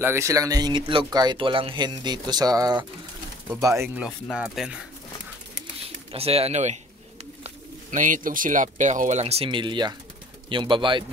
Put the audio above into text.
Lagi silang nangingitlog kahit walang hen dito sa babaeng loft natin. Kasi ano eh, nangingitlog sila pero walang similya. Yung babae.